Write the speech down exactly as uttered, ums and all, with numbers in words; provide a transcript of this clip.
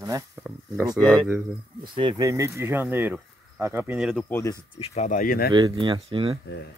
Né? Graças a Deus. É. Você vê meio de janeiro, a campineira do povo desse estado aí, né? Verdinho assim, né? É.